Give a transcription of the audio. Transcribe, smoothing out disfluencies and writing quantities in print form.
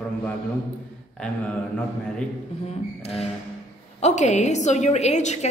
From Baglung. I'm not married. Okay, so your age, can